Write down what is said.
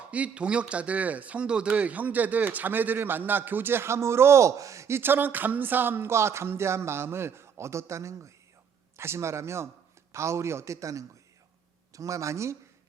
이 동역자들, 성도들, 형제들, 자매들을 만나 교제함으로 이처럼 감사함과 담대한 마음을 얻었다는 거예요. 다시 말하면 바울이 어땠다는 거예요? 정말 많이